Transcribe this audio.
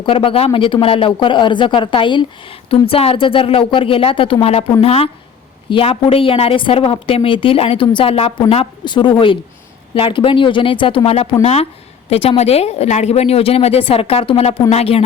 लवकर बघा, म्हणजे तुम्हाला लवकर अर्ज करता येईल. तुमचा अर्ज जर लवकर गेला तर तुम्हाला पुन्हा यापुढे येणारे सर्व हप्ते मिळतील आणि तुमचा लाभ पुन्हा सुरू होईल. लाडकी बहीण योजनेचा तुम्हाला पुन्हा त्याच्यामध्ये लाडकी बहीण योजनेमध्ये सरकार तुम्हाला पुन्हा घेणार.